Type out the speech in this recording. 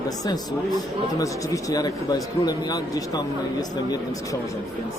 Bez sensu. Natomiast rzeczywiście Jarek chyba jest królem, ja gdzieś tam jestem jednym z książąt, więc.